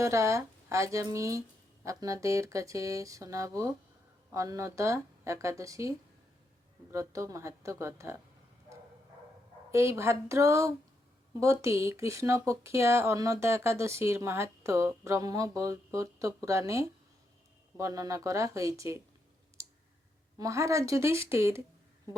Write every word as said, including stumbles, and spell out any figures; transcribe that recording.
আজ আমি আপনাদের কাছে শোনাব অন্নদা একাদশী ব্রত মাহাত্ম্য কথা। এই ভাদ্রবতী কৃষ্ণপক্ষিয়া অন্নদা একাদশীর মাহাত্ম্য ব্রহ্মবৈবর্ত পুরাণে বর্ণনা করা হয়েছে। মহারাজ যুধিষ্ঠির।